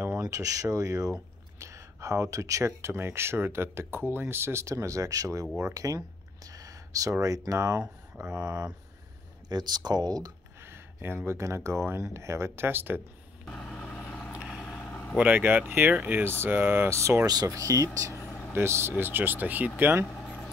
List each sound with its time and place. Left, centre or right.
0.2 s speech: right
9.5 s speech: right
10.6 s speech: right
13.5 s vehicle: centre
15.1 s speech: centre; by 17.3 s right
17.3 s speech: right
18.5 s speech: right